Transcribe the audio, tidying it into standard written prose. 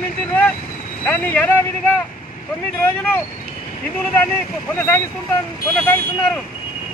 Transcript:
దాన్ని యథావిధిగా 9 రోజులు హిందువులు దాన్ని కొనసాగిస్తున్నారు.